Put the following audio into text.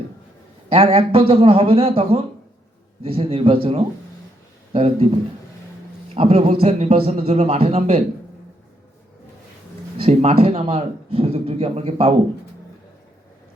আর একমত যখন হবে না তখন দেশের নির্বাচনও তারা দিবে না। আপনারা বলছেন নির্বাচনের জন্য মাঠে নামবেন, সেই মাঠে নামার সুযোগটুকু আমরা কি পাবো?